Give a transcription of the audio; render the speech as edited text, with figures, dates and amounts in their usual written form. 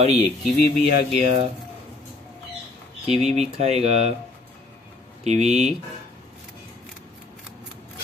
और ये कीवी भी आ गया, कीवी भी खाएगा। कीवी।